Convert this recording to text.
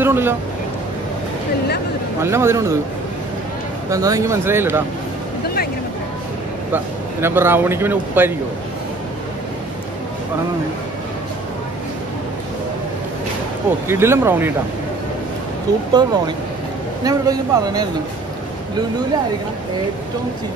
മധുരമുണ്ടല്ലോ, നല്ല മധുരമുണ്ട് ഇത്. എന്താ എനിക്ക് മനസ്സിലായില്ലട്ടാ. പിന്നെ ബ്രൗണിക്ക് പിന്നെ ഉപ്പായിരിക്കുമോ? ഓ കിടിലം ബ്രൗണി കേട്ടാ, സൂപ്പർ ബ്രൗണി. ഞാൻ ഇവിടെ ഇങ്ങനെ പറയണായിരുന്നു, ലുലുവിലായിരിക്കണം ഏറ്റവും.